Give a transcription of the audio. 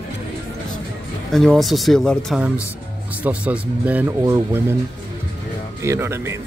And you also see a lot of times stuff says men or women. Yeah. You know what I mean?